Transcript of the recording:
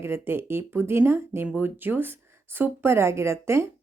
ಇರುತ್ತೆ ಈ ಪುದೀನ ನಿಂಬು ಜ್ಯೂಸ್ ಸೂಪರ್ ಆಗಿರುತ್ತೆ.